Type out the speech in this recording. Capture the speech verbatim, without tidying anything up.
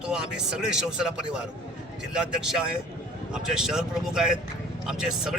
तो आम्ही सगळे शिवसेना परिवार, जिल्हाध्यक्ष आहे, आमचे शहर प्रमुख आहेत, आमचे सगळे.